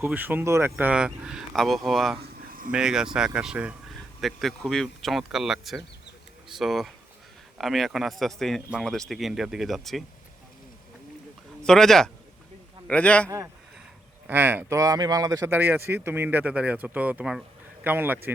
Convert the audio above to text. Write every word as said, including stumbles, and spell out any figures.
খুবই সুন্দর একটা আবহাওয়া, মেঘ আছে আকাশে, দেখতে খুবই চমৎকার লাগছে। সো আমি এখন আস্তে আস্তে বাংলাদেশ থেকে ইন্ডিয়ার দিকে যাচ্ছি। সো রাজা, রাজা, হ্যাঁ, তো আমি বাংলাদেশে দাঁড়িয়ে আছি, তুমি ইন্ডিয়াতে দাঁড়িয়ে আছো, তো তোমার কেমন লাগছে?